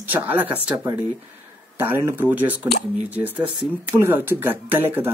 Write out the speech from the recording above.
చాలా కష్టపడి talent prove చేసుకుని మీరు చేస్తే సింపుల్గా వచ్చి గద్ద లెక్క.